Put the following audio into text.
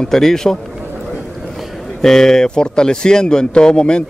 Fronterizo, fortaleciendo en todo momento.